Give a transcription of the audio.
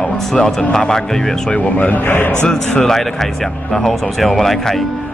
吃了整大半个月，所以我们是迟来的开箱。然后首先我们来开。